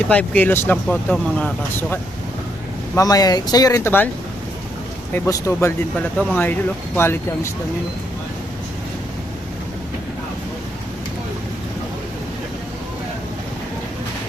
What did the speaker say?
5 kilos lang po to mga kasuka. Mamaya, sa'yo rin to, Bal? Kay Boss Tubal din pala to mga idol, oh. Quality ang isda niyo, no?